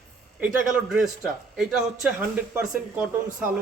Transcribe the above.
এটা গেল ড্রেসটা। এটা হচ্ছে 100% কটন সালোয়ার।